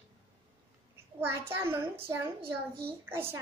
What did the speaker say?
我家门前有一个小。